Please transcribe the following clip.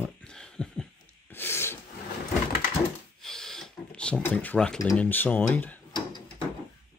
Something's rattling inside.